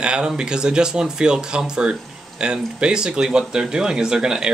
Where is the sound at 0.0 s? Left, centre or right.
Centre.